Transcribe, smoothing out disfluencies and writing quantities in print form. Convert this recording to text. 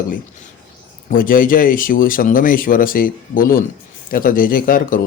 लागली व जय जय शिव संगमेश्वर असे बोलून त्याचा जय जयकार करू.